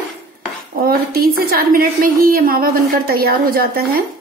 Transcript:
और 3 से 4 मिनट में ही ये मावा बनकर तैयार हो जाता है।